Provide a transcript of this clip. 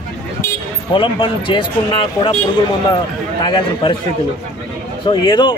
పొలం పనులు చేసుకున్నా కూడా పురుగుల మందు తాగాల్సిన పరిస్థితులు. సో ఏదో.